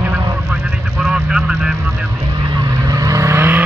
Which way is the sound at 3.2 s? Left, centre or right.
Right.